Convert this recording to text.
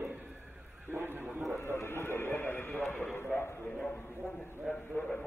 Et qui vous la de Bruxelles, Alexandre Toyota, gagnant du contestinat du club.